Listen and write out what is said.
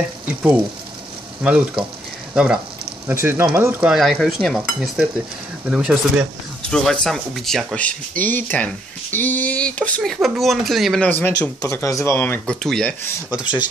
I pół. Malutko. Dobra. Znaczy, no malutko, a jajka już nie ma. Niestety. Będę musiał sobie spróbować sam ubić jakoś. I ten. I to w sumie chyba było na tyle. Nie będę was męczył, pokazywał wam, jak gotuję, bo to przecież